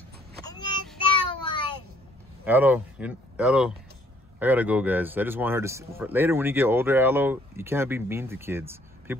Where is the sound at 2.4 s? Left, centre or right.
Centre.